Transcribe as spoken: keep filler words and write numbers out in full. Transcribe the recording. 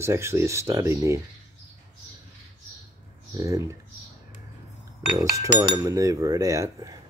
There's actually a stud in here, and I was trying to maneuver it out.